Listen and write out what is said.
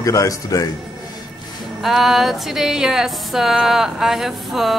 Organized today? Today, yes, I have.